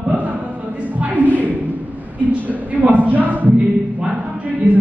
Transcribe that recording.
Above is quite new. It was just created 100 years.